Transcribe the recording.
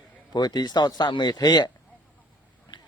โพธิสัตว์สเมธิ